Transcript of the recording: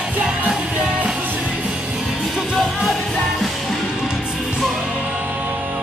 食べてほしい。胸に届けた憂鬱も。